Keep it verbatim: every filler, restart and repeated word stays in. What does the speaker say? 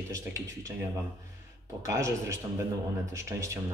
Też takie ćwiczenia Wam pokażę, zresztą będą one też częścią.